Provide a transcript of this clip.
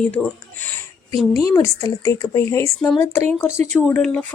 ചെയ്തു. പിന്നെയും ഒരു സ്ഥലത്തേക്ക് പോയി ഗൈസ്. നമ്മൾ ഇത്രയും കുറച്ച് ചൂടുള്ള.